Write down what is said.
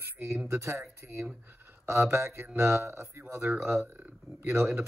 Machine, the tag team, back in a few other, you know, independent.